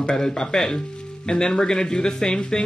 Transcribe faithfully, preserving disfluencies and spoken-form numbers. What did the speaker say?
El papel. And then we're gonna do the same thing.